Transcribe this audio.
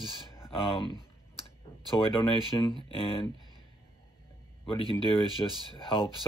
Toy donation, and what you can do is just help.